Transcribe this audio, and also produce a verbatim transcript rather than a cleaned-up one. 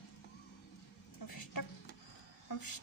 I'm stuck. I'm stuck.